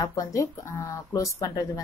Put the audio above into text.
வந்து க்ளோஸ் பண்ணுறது.